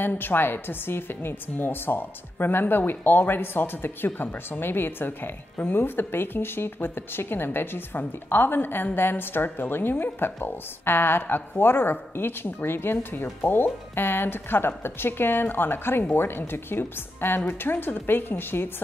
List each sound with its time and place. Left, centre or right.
0.0 s a woman's voice: left